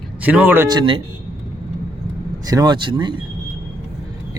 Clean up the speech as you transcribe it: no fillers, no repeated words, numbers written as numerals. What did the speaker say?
Cinema కూడా వచ్చింది, cinema వచ్చింది.